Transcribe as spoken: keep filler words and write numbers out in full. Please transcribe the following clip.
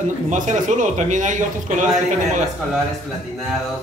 ¿Nomás el azul o también hay otros colores Hay que están de moda? Diferentes colores platinados.